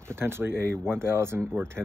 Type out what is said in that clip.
Potentially a 1,000 or 10.